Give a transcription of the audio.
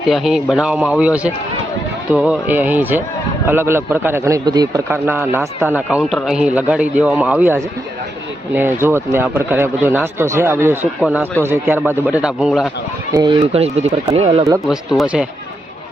તે અહીં બનાવવામાં આવ્યો છે. તો એ અહીં છે. અલગ અલગ પ્રકારે ઘણી બધી પ્રકારના નાસ્તાના કાઉન્ટર અહીં લગાડી દેવામાં આવ્યા છે. અને જુઓ તમે, આ પ્રકારે બધો નાસ્તો છે. આ બધો સૂકો નાસ્તો છે. ત્યારબાદ બટાટા ભૂંગળા, એવી ઘણી બધી પ્રકારની અલગ અલગ વસ્તુઓ છે.